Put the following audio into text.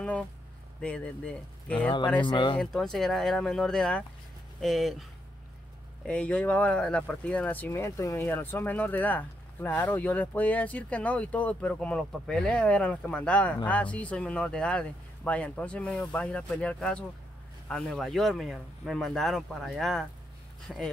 De que él parece entonces era menor de edad. Yo llevaba la partida de nacimiento y me dijeron, sos menor de edad. Claro, yo les podía decir que no y todo, pero como los papeles eran los que mandaban. No. Ah, sí, soy menor de edad. Vaya, entonces me dijo, vas a ir a pelear caso a Nueva York, me dijeron. Me mandaron para allá.